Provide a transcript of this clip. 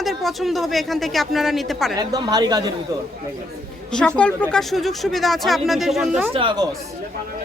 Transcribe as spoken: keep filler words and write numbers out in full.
পছন্দ হবে এখান থেকে আপনারা নিতে পারেন। একদম ভারী কাজের ভিতর। সকল প্রকার সুযোগ সুবিধা আছে আপনাদের জন্য। টাকা গজ।